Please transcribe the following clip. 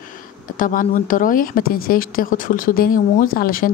طبعا وانت رايح ما تنساش تاخد فول سوداني وموز علشان.